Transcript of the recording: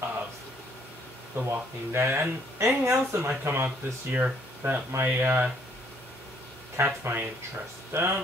of The Walking Dead and anything else that might come out this year that might catch my interest.